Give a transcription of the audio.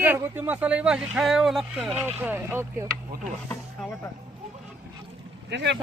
घरगुती मसाले भाजी खायला लागतं. Okay okay. हा, वाटा.